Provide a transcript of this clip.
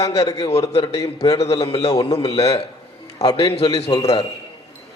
இருக்கு, ஒருத்தர்கிட்டையும் பேணுதலும் இல்லை ஒன்றும் இல்லை அப்படின்னு சொல்லி சொல்றார்.